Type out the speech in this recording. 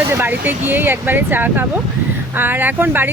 যে বাড়িতে গিয়েই একবারে চা খাবো। আর এখন বাড়ি।